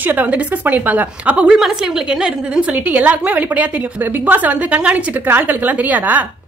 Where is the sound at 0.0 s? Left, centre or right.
Right.